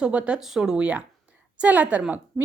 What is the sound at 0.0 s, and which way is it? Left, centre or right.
Speech, right.